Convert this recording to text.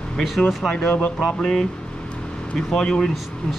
Make sure slider work properly before you